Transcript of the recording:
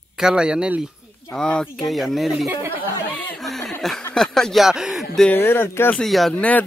Carla Yaneli. Ah, ok, Yaneli. Ya, de veras casi Janet.